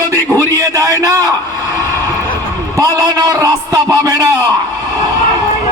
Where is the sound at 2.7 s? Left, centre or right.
Right.